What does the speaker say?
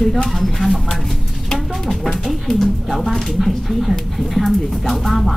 最多可以慳6蚊。更多龍運 A 線九巴轉乘資訊，請參閱九巴或。